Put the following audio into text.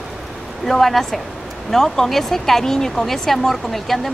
Lo van a hacer, ¿no? Con ese cariño y con ese amor con el que han